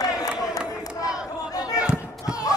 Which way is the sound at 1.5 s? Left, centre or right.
Left.